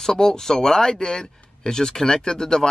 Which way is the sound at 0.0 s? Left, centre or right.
Centre.